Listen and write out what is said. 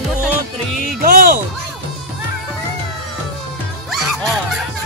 2, 3, go! Oh.